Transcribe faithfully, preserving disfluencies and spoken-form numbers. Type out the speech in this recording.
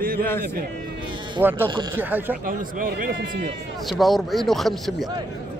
وعطاكم شي حاجة؟ عطاونا سبعة وأربعين وخمسمية. سبعة وأربعين وخمسمية.